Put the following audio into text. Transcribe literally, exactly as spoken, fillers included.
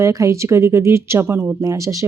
खायची कधी कधी इच्छा पण होत नाही. अशा.